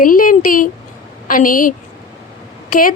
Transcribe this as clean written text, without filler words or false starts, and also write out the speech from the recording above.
పెళ్ళేంటి అని.